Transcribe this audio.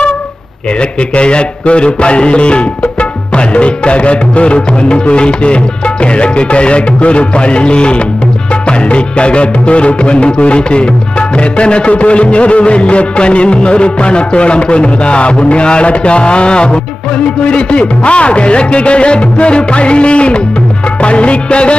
കിഴക്ക് കിഴക്കൊരു പള്ളി, പള്ളിക്കകത്തൊരു പൊൻകുരിശ്. കിഴക്ക് കിഴക്കൊരു പള്ളി, പള്ളിക്കകത്തൊരു പൊൻകുരിശ്. ബസനസ് പൊളിഞ്ഞൊരു വല്യപ്പൻ ഇന്നൊരു പണത്തോളം പൊന്നുതാ പുണ്യാളച്ചാ പൊൻകുരിശ്. ആ കിഴക്ക് കിഴക്കൊരു പള്ളി, പള്ളിക്കക.